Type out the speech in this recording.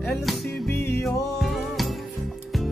LCBO.